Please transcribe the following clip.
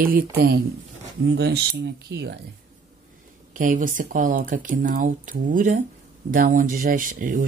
Ele tem um ganchinho aqui, olha, que aí você coloca aqui na altura da onde eu